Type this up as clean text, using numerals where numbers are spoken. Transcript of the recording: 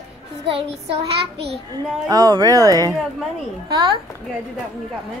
He's going to be so happy. No, Oh, really? You have money. Huh? You gotta do that when you got money.